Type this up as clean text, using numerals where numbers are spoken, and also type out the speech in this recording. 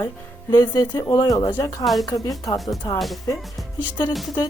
Lezzeti olay olacak harika bir tatlı tarifi. Hiç tereddüt